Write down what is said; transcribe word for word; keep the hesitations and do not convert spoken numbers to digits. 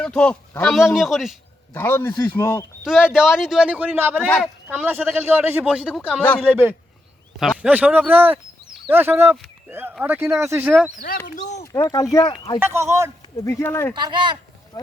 থো, কামলা নিয়ে করিস। ঝাড় নিছিস মোক। তুই ওই দেওয়ানি দেওয়ানি করি না পারে কামলার সাথে কালকে ওটা এসে বসে দেখু কামলা নিলেবে। এ সৌরভ রে, এ সৌরভ, ওটা কিনে আছিস রে? রে বন্ধু। এ কালকে কখন? বিকিয়ালে। কার কার?